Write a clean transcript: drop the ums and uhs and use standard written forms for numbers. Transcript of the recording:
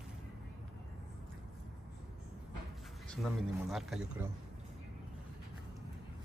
Es una mini monarca, yo creo.